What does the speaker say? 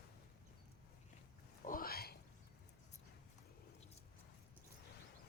โอ้ย